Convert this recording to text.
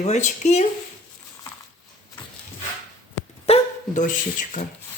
Плівочки та дощечка.